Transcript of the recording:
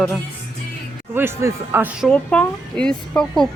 Вийшли з Ашопа із покупками.